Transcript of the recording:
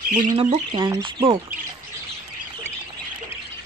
Burnuna bok gelmiş, bok.